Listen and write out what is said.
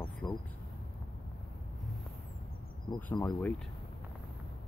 Float. Most of my weight.